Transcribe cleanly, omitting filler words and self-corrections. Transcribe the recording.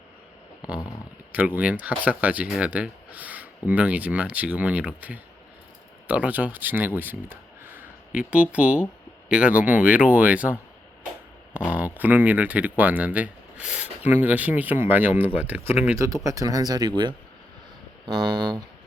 결국엔 합사까지 해야 될 운명이지만 지금은 이렇게 떨어져 지내고 있습니다. 이 뿌뿌 얘가 너무 외로워해서 구름이를 데리고 왔는데 구름이가 힘이 좀 많이 없는 것 같아요. 구름이도 똑같은 한 살이고요.